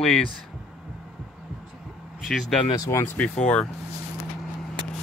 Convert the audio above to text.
Please. She's done this once before.